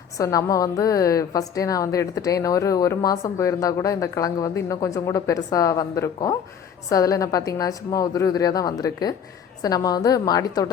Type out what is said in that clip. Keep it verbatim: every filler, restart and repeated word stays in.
So நம்ம வந்து ஃபஸ்ட்டே நான் வந்து எடுத்துட்டேன். இன்னும் ஒரு ஒரு மாதம் போயிருந்தால் கூட இந்த கிழங்கு வந்து இன்னும் கொஞ்சம் கூட பெருசாக வந்திருக்கும். ஸோ அதில் என்ன பார்த்தீங்கன்னா சும்மா உதிரி உதிரியாக தான் வந்திருக்கு. ஸோ நம்ம வந்து மாடி தோட்டத்தில்.